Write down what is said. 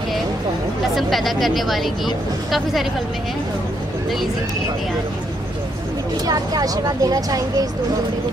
है, कसम पैदा करने वाले की, काफ़ी सारी फिल्में हैं रिलीजिंग के लिए तैयार हैं। बिट्टू जी, आप क्या आशीर्वाद देना चाहेंगे इस दो जोड़े को?